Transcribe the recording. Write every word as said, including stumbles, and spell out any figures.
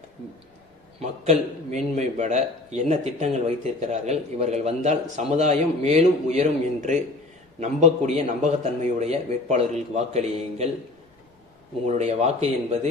மக்கள் மேன்மைப்பட என்ன திட்டங்கள் வைத்திருக்கிறார்கள், இவர்கள் வந்தால் சமுதாயம் மேலும் உயரும் என்று நம்பக்கூடிய நம்பகத்தன்மையுடைய வேட்பாளர்களுக்கு வாக்களியுங்கள். உங்களுடைய வாக்கு என்பது.